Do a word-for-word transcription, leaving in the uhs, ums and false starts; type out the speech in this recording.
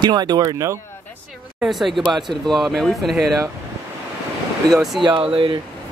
You don't like the word no? Yeah, that shit really. And say goodbye to the vlog, man. We finna head out. We gonna see y'all later.